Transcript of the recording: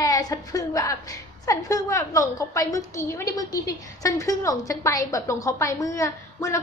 ฉันเพิ่งแบบหลงเขาไปเมื่อกี้ไม่ได้เมื่อกี้สิฉันเพิ่งหลงฉันไปแบบหลงเขาไปเมื่อ